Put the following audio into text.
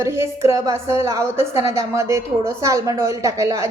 तर हे स्क्रब असं लावत असताना त्यामध्ये थोडंसं आल्मंड ऑइल टाकायला.